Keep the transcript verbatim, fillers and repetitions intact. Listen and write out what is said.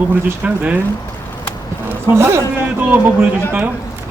보내주실까요? 네. 자, 손 하트도 한번 보내주실까요?